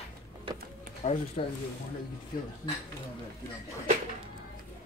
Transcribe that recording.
Ours are starting to get warm. You can feel the heat a little bit. You know.